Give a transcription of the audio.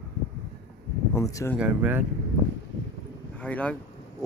On the turn going round, halo.